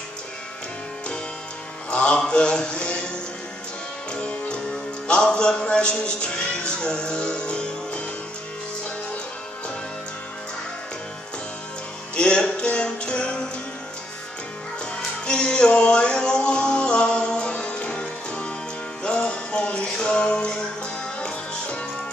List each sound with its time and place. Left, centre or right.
1.9 s mantra: left
4.1 s music: left
12.2 s music: centre
15.2 s music: centre